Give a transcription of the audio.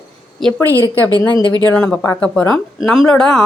எப்படி இருக்குது அப்படின்னு தான் இந்த வீடியோவில் நம்ம பார்க்க போகிறோம். நம்மளோட.